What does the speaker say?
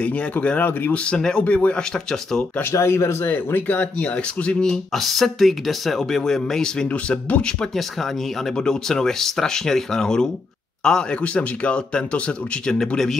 Stejně jako Generál Grievous se neobjevuje až tak často, každá její verze je unikátní a exkluzivní a sety, kde se objevuje Mace Windu, se buď špatně schání, anebo jdou cenově strašně rychle nahoru. A jak už jsem říkal, tento set určitě nebude výjimkou.